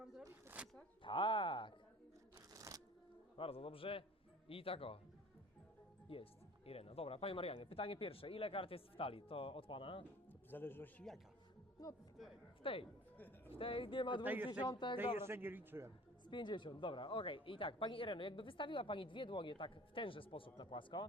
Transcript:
Mam zrobić, podpisać? Tak. Bardzo dobrze. I tak o. Jest Irena. Dobra, panie Marianie, pytanie pierwsze. Ile kart jest w talii? To od pana? W zależności jaka. No, w tej. W tej nie ma dwóch dziesiątek. Dobra. Tej jeszcze nie liczyłem. Z 50, dobra, okej. I tak, pani Ireno, jakby wystawiła pani dwie dłonie tak w tenże sposób na płasko.